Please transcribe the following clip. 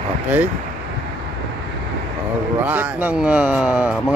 Okay. Alright. Check ng mga